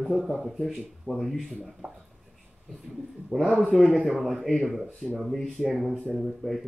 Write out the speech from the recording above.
No competition. Well, there used to not be competition. When I was doing it, there were like 8 of us, you know, me, Stan Winston, Rick Baker,